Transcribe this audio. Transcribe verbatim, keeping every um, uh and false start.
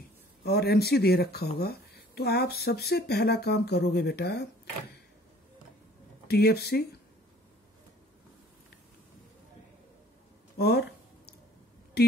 और एमसी दे रखा होगा, तो आप सबसे पहला काम करोगे बेटा टीएफसी और।